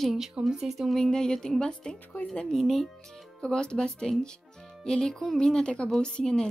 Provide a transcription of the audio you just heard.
Gente, como vocês estão vendo aí, eu tenho bastante coisa da Minnie, que eu gosto bastante. E ele combina até com a bolsinha, né?